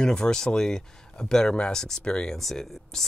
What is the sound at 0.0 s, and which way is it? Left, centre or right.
Speech, centre.